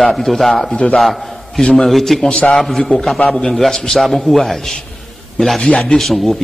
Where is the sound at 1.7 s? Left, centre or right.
Centre.